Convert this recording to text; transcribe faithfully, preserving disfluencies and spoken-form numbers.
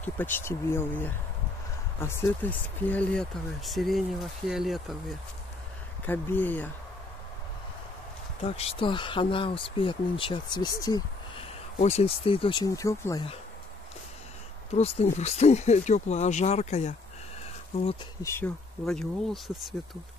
Почти белые, а с этой фиолетовые, сиренево-фиолетовые, кобея. Так что она успеет нынче отцвести. Осень стоит очень теплая. Просто не просто теплая, а жаркая. Вот еще гладиолусы цветут.